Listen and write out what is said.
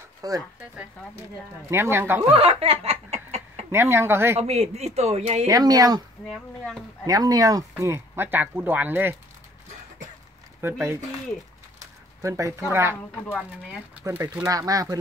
เพิ่น สวัสดีจ้า แหนมหยังก็ แหนมหยังก็เฮ้ย เอามีดอีโต้ใหญ่ แหนมเนือง แหนมเนือง แหนมเนือง นี่ มาจากอุดรเลย เพิ่นไปธุระ เจ้าดังอุดรนะแม่ เพิ่นไปธุระมา เพิ่น